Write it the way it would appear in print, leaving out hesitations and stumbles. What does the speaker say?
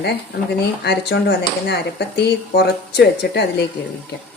നമുക്കിനി അരച്ചുകൊണ്ട് വന്നേക്കുന്ന അരപ്പ തീ കുറച്ച് വെച്ചിട്ട് അതിലേക്ക് ഒഴിക്കാം.